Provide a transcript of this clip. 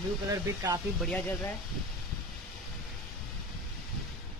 Blue colour भी काफी बढ़िया चल रहा है।